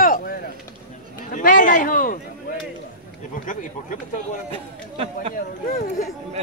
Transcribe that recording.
¡Verga, hijo! ¿Y por qué metió el gol?